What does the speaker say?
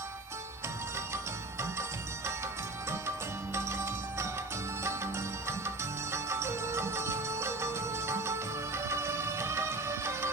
(no speech)